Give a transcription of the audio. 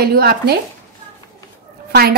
Value आपने find.